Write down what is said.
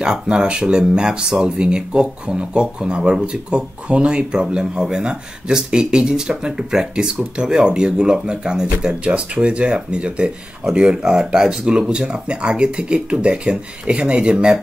আপনার আসলে ম্যাপ সলভিংয়ে কখনো কখনো, আবার বলছি কখনোই প্রবলেম হবে না। জাস্ট এই জিনিসটা আপনার একটু প্র্যাকটিস করতে হবে, অডিওগুলো আপনার কানে যাতে অ্যাডজাস্ট হয়ে যায়, আপনি যাতে অডিওর টাইপসগুলো বুঝেন। আপনি আগে থেকে একটু দেখেন, এখানে এই যে ম্যাপ।